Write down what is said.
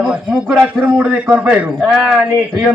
ముగ్గురు వచ్చిన మూడు దిక్కుని పోయారు. నీ. ఇక.